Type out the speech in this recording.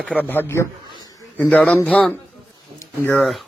இருக்கிற பாக்கியம். இந்த இடம்தான் இங்க.